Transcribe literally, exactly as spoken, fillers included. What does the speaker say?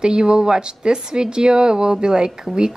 You will watch this video, it will be like a week.